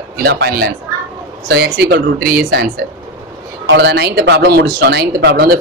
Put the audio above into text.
இதான் final answer. So x equal root 3 is answer. அவ்வளோதான். Ninth problem முடிச்சிட்டோம். Ninth problem வந்து.